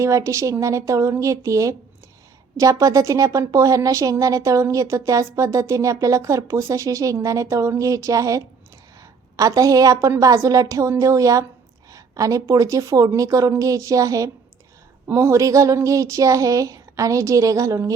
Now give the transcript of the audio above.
वाटी शेंगदाणे तळून घेते. ज्या पद्धतीने आपण पोह्यांना शेंगदाणे तळून घेतो त्याच पद्धतीने आपल्याला खरपूस असे शेंगदाणे तळून घ्यायचे आहेत. आता हे आपण बाजूला ठेवून देऊया आणि पुढची फोडणी करून घ्यायची आहे. मोहरी घालून घ्यायची आहे आणि जिरे घालून.